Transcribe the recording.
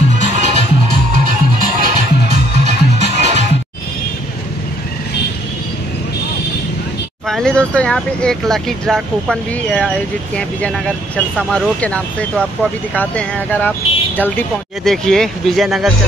Finally दोस्तों यहाँ पे एक lucky draw coupon भी आयोजित किए हैं विजयनगर चल समारोह के नाम से, तो आपको अभी दिखाते हैं अगर आप जल्दी पहुँचे। देखिए विजयनगर चल।